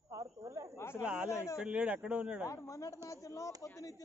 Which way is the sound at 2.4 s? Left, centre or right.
Left.